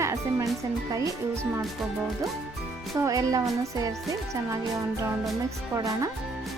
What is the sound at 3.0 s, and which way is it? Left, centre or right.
Speech, right.